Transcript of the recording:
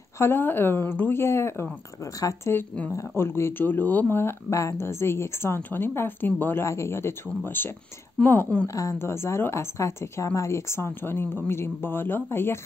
حالا روی خط الگوی جلو ما به اندازه 1.5 سانت رفتیم بالا، اگه یادتون باشه ما اون اندازه رو از خط کمر 1.5 سانت رو می‌ریم بالا و یه.